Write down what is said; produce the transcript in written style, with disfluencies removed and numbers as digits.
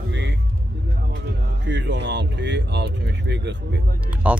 216 61 41.